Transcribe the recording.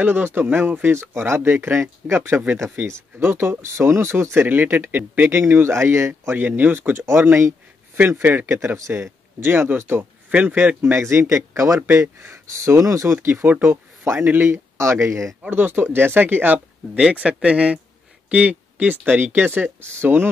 Hello दोस्तों, मैं हूं हफीज़ और आप देख रहे हैं गपशप विद हफीज़। दोस्तों, सोनू सूद से रिलेटेड एक ब्रेकिंग न्यूज़ आई है और ये न्यूज़ कुछ और नहीं, फिल्म फेयर की तरफ से है। जी हाँ दोस्तों, film fair magazine के कवर पे सोनू सूद की फ़ोटो फाइनली आ गई है। और दोस्तों, जैसा कि आप देख सकते हैं कि किस तरीके से सोनू